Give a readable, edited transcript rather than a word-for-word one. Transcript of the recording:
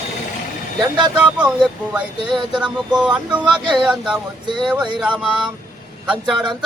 ఎండ తాపం ఎక్కువైతే జనముకో అన్నువకే అందం వచ్చే వైరామా. కంచాడంత.